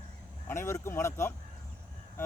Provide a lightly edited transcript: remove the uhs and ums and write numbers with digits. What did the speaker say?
அனைவருக்கும் வணக்கம்.